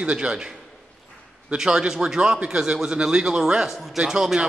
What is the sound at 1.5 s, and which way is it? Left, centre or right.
A man's voice, centre.